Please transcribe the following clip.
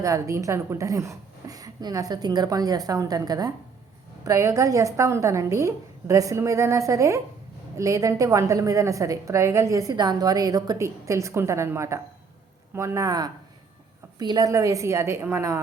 కాదు దీంట్లో అనుకుంటానేమో. నేను అసలు తింగర పనులు చేస్తూ ఉంటాను కదా, ప్రయోగాలు చేస్తూ ఉంటానండి. డ్రెస్సుల మీదైనా సరే లేదంటే వంటల మీదైనా సరే ప్రయోగాలు చేసి దాని ద్వారా ఏదో ఒకటి తెలుసుకుంటానన్నమాట. మొన్న పీలర్లో వేసి అదే మన.